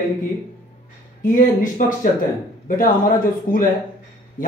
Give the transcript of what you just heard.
इनकी कि ये निष्पक्ष चलते हैं। बेटा हमारा जो स्कूल है।